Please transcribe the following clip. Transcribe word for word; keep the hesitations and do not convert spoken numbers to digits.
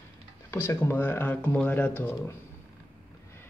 Después se acomoda, acomodará todo.